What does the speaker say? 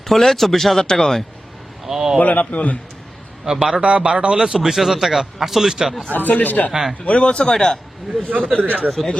হলে 24,000 টাকা হয়। বলেন, আপনি বলেন। 12টা হলে 24,000 টাকা। 48টা। 48টা? হ্যাঁ। উনি বলছে কয়টা?